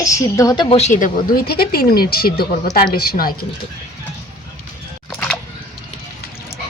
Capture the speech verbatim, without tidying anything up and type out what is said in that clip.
সিদ্ধ হতে বসিয়ে দেবো। দুই থেকে তিন মিনিট সিদ্ধ করব, তার বেশি নয় কিন্তু।